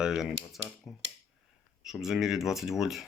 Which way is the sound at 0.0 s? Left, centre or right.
Centre.